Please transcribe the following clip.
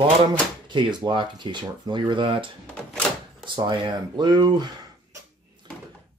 Bottom, K is black in case you weren't familiar with that. Cyan blue.